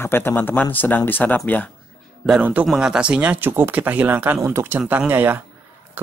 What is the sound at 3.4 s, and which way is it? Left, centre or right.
Speech, right.